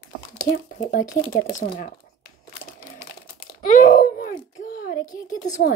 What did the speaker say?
I can't get this one out. Oh my god, I can't get this one.